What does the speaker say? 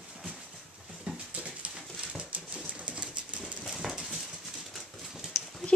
What